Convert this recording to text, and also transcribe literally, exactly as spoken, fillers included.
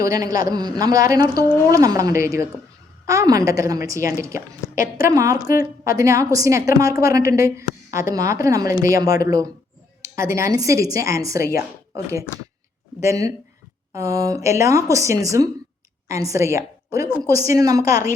ചോദ്യമാണെങ്കിൽ അത് നമ്മൾ അറിയണത്തോളം നമ്മളങ്ങോട്ട് എഴുതി വെക്കും. ആ മണ്ടത്തരം നമ്മൾ ചെയ്യാണ്ടിരിക്കുക. എത്ര മാർക്ക് അതിന്, ആ ക്വസ്റ്റ്യന് എത്ര മാർക്ക് പറഞ്ഞിട്ടുണ്ട്, അത് മാത്രം നമ്മൾ എന്ത് ചെയ്യാൻ പാടുള്ളൂ, അതിനനുസരിച്ച് ആൻസർ ചെയ്യുക. ഓക്കെ, then എല്ലാ ക്വസ്റ്റ്യൻസും ആൻസർ ചെയ്യുക. ഒരു ക്വസ്റ്റ്യന് നമുക്ക് അറിയില്ല.